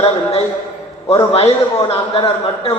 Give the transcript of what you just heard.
வரவில்லை. ஒரு வயது போன அந்தணர் மட்டும்.